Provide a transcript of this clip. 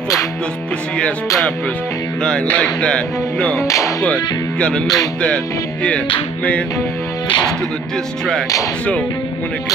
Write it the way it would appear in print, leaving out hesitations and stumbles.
Fuck those pussy ass rappers, but I ain't like that, no. But you gotta know that, yeah, man, this is still a diss track. So when it comes